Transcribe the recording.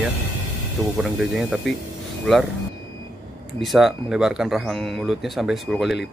Ya, untuk ukuran gerejanya, tapi ular bisa melebarkan rahang mulutnya sampai 10 kali lipat.